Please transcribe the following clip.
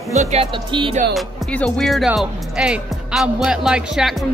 Look at the pedo. He's a weirdo. Hey, I'm wet like Shaq from